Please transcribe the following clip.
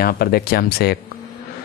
यहाँ पर देखिए हमसे एक।